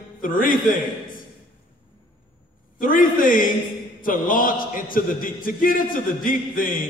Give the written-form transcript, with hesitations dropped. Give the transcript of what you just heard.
Three things. Three things to launch into the deep. To get into the deep things.